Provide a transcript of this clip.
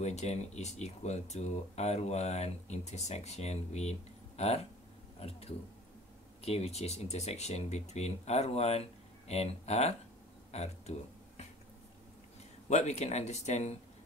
Convergence is equal to R1 intersection with R2, okay, which is intersection between R1 and R2. What we can understand